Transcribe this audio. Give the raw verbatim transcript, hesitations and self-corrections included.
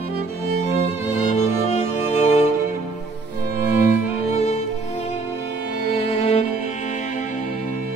(no speech)